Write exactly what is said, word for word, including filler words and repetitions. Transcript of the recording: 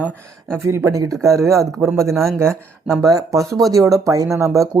Feel பண்ணிக்கிட்டு இருக்காரு. அதுக்கப்புறம் பார்த்தீங்கன்னா இங்கே நம்ம பசுபதியோட பையனை நம்ம.